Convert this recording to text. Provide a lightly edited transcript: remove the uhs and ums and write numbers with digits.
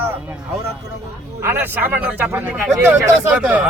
ಅಣ್ಣ, ಶಾಮಣ್ಣ ಚಪ್ಪಲಿ. ವ್ಯತ್ಯಾಸ ಐತೆ.